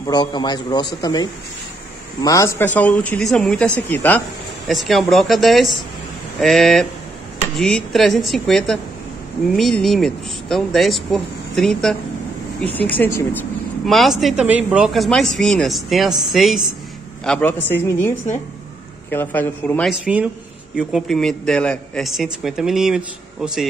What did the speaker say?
Broca mais grossa também. Mas o pessoal utiliza muito essa aqui, tá? Essa aqui é uma broca 10, de 350 milímetros. Então 10 por 35 centímetros. Mas tem também brocas mais finas. Tem a 6, a broca 6 milímetros, né? Que ela faz um furo mais fino. E o comprimento dela é 150 milímetros. Ou seja,